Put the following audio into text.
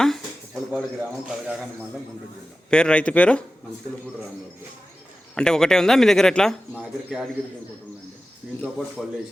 ఉప్పలపాడు గ్రామం, పెదకాకాని మండలం, గుంటూరు జిల్లా. పేరు, రైతు పేరు? మంచికలపూడి రాంబాబు. అంటే ఒకటే ఉందా మీ దగ్గర ఎట్లా? మా దగ్గర కేటగిరీ ఇంకోటి ఉందండి. దీంతో పాటు పళ్ళు.